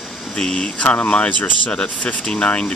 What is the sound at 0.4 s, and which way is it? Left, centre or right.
Speech, centre.